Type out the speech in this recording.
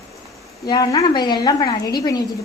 ஏன்னா நம்ம இதெல்லாம் இப்போ நான் ரெடி பண்ணி வச்சுட்டு.